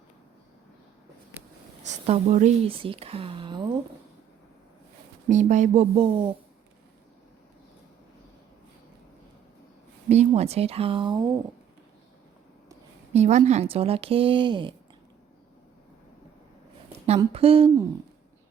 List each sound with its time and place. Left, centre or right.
1.8 s speech: right
5.3 s speech: right
10.1 s speech: right
13.1 s speech: right
17.1 s speech: centre